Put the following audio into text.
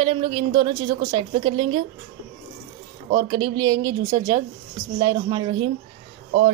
पहले हम लोग इन दोनों चीज़ों को साइड पे कर लेंगे और करीब ले आएंगे जूसर जग। बिस्मिल्लाहिर्रहमानिर्रहीम। और।